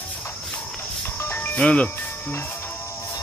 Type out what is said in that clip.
Ano?